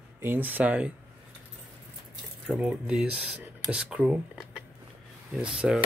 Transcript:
Inside, remove this screw, insert.